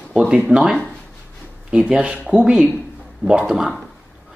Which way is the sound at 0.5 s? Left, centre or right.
Right.